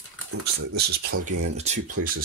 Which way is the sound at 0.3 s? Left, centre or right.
Right.